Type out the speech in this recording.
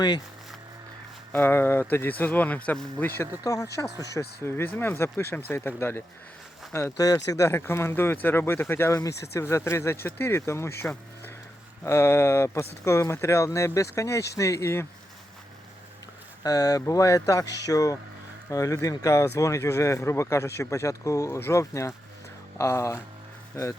Ми тоді созвонимося ближче до того часу, щось візьмемо, запишемося і так далі. То я завжди рекомендую це робити хоча б місяців за 3, за 4, тому що посадковий матеріал не безконечний і буває так, що людинка дзвонить вже, грубо кажучи, початку жовтня, а